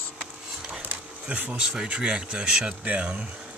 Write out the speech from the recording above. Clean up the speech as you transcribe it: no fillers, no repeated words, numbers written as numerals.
The phosphate reactor shut down.